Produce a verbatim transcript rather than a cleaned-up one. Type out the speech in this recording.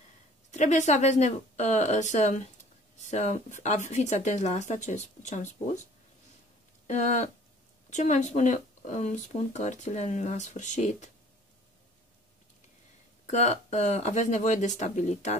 Trebuie să aveți nevo- uh, să, să fiți atenți la asta ce, ce am spus. Uh, ce mai îmi spune, îmi spun cărțile la sfârșit? Că uh, aveți nevoie de stabilitate.